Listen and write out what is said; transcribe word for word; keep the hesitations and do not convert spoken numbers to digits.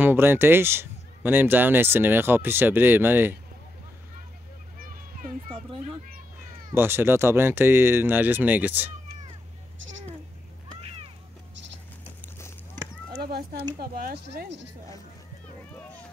برین تیش من این زایون هستنی می‌خواه پیش بری من باشه لا تبرین تی نرجس منیگت. حالا باش تام تا باش برین.